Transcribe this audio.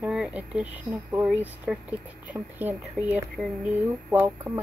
Another edition of Laurie's Thrifty Kitchen Pantry. If you're new, welcome.